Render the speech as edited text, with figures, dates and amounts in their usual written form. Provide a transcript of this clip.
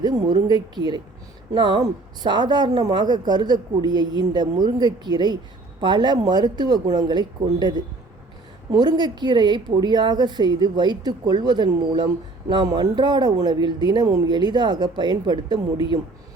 முருங்கைக்கீரை. நாம் சாதாரணமாக கருதக்கூடிய இந்த முருங்கைக்கீரை பல மருத்துவ குணங்களை கொண்டது. முருங்கைக்கீரையை பொடியாக செய்து வைத்து கொள்வதன் மூலம் நாம் அன்றாட உணவில் தினமும் எளிதாக பயன்படுத்த முடியும்.